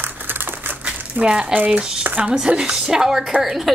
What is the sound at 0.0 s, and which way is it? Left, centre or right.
Typewriter, right.